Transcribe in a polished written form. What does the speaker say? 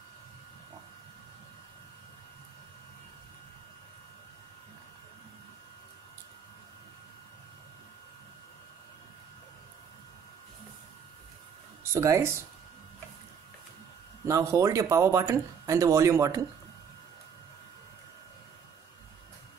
So guys, now hold your power button and the volume button.